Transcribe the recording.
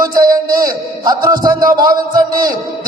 చేయండి, అదృష్టంగా భావించండి.